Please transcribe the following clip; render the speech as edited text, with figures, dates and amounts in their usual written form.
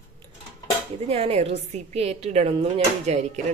ഇത് ഞാൻ റെസിപ്പി ആയിട്ട് ഇടണമെന്നും ഞാൻ വിചാരിക്കുന്നുണ്ട്.